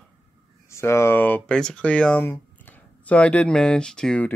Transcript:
So basically, so I did manage to